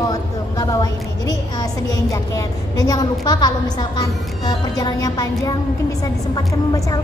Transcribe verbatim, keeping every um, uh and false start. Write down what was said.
Tuh, nggak bawa ini. Jadi uh, sediain jaket. Dan jangan lupa kalau misalkan uh, perjalanannya panjang, mungkin bisa disempatkan membaca.